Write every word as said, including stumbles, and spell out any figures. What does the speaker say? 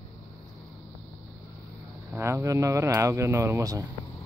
हावा कुरा नगर, हावा कुरा नगर मसँग।